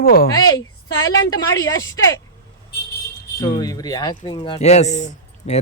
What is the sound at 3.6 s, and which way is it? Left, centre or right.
A woman's voice, centre.